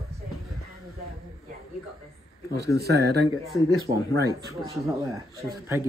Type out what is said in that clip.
I was going to say, I don't get to see this one, Rach, but she's not there. She's Peggy.